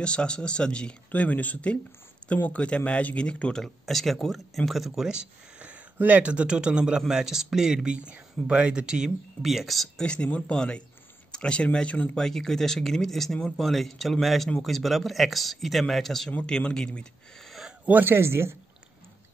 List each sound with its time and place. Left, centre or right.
0.0 s speech: centre
3.6 s speech: centre
9.4 s speech: centre
10.0 s speech: centre
12.2 s speech: centre
16.3 s speech: centre
17.8 s speech: right